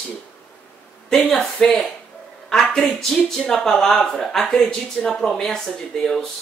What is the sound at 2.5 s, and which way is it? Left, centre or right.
Speech, centre.